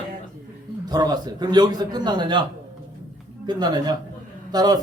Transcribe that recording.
돌아갔어요. 그럼 여기서 끝나느냐? 끝나느냐? 따라서.